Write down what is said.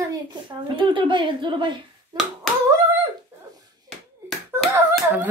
Tulo, tulo, bay, tulo, bay.